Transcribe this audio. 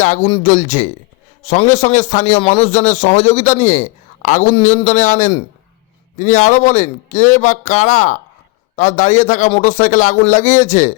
আগুন জ্বলছে। সঙ্গে সঙ্গে স্থানীয় মানুষজনের সহযোগিতা নিয়ে আগুন নিয়ন্ত্রণে আনেন। তিনি আরও বলেন, কে বা কারা তার দাঁড়িয়ে থাকা মোটরসাইকেল আগুন লাগিয়েছে।